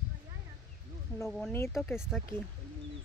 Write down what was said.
Lo bonito que está aquí.